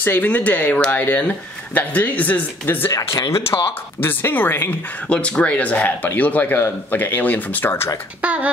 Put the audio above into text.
Saving the day, Raiden. That this is I can't even talk. The Zing Ring looks great as a hat, buddy. You look like an alien from Star Trek.